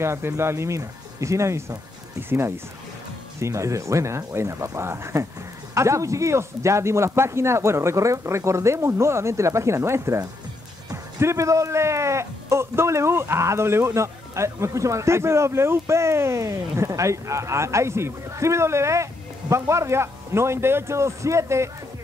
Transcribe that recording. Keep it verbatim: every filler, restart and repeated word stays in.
Te la elimina. Y sin aviso. Y sin aviso. Sin aviso. Es buena. Buena, papá. Ya, Así muy chiquillos. Ya dimos las páginas. Bueno, recorre- recordemos nuevamente la página nuestra. Triple W, O, W, A, W, no, me escucho mal. Ahí sí. Triple W P. Ahí, ah, ahí sí. Triple W, Vanguardia noventa y ocho dos siete.